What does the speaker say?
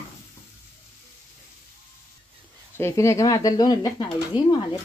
شايفين يا جماعة ده اللون اللي إحنا عايزينه.